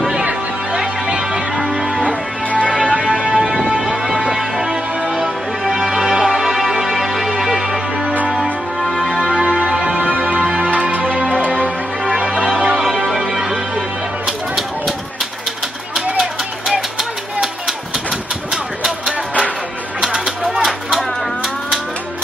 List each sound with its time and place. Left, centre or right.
0.7 s music: right
2.7 s music: right
8.8 s music: centre
9.2 s music: right
13.3 s music: centre
15.9 s a sound: centre
18.5 s music: centre
20.5 s a sound: centre